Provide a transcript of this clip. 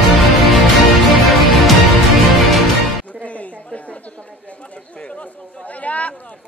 Szeretettel köszöntjük a megérkezett.